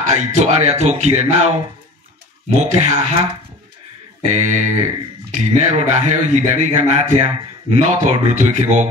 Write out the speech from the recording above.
Aitũ arĩa tũkire nao mũke haha. Ndinerwo ndaheo ihinda rĩigana atĩa, no tondũ twĩ kĩgongona.